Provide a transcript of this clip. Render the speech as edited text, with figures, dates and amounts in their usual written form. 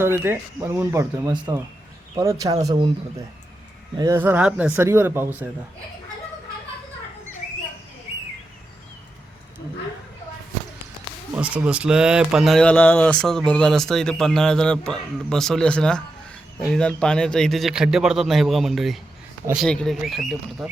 इथे पण ऊन पडतोय मस्त, परत छान असं ऊन पडतंय, म्हणजे असं राहत नाही, सरीवर पाऊस आहे आता. मस्त बसलोय. पन्हाळीवाला असं बरं झालं असतं. इथे पन्हाळ्या जरा बसवली असेल ना तर निदान पाण्याचं इथे जे खड्डे पडतात ना, हे बघा मंडळी, असे इकडे इकडे खड्डे पडतात.